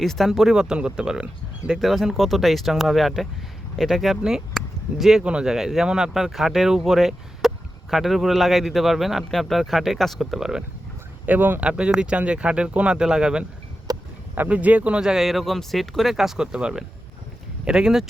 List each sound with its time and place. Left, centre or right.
0.0 s speech: centre
1.8 s speech: centre
4.2 s speech: centre
5.2 s speech: centre
11.3 s speech: right
11.6 s speech: centre
13.9 s a sound: right
14.3 s speech: right
15.0 s speech: centre